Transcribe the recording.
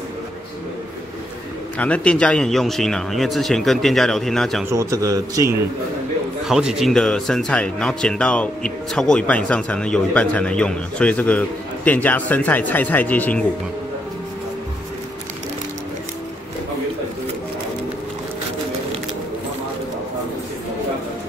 啊，那店家也很用心啊，因为之前跟店家聊天，他讲说这个进好几斤的生菜，然后剪到超过一半以上才能有一半才能用的，所以这个店家生菜菜菜皆辛苦嘛。